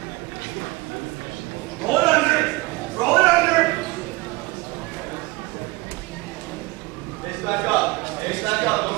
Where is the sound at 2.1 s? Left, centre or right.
Centre.